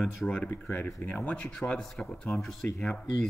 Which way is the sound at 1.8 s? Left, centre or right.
Centre.